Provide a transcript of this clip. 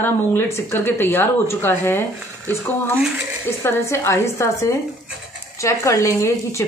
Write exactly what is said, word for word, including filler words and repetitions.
हमारा मूंगलेट सिक करके तैयार हो चुका है। इसको हम इस तरह से आहिस्ता से चेक कर लेंगे कि।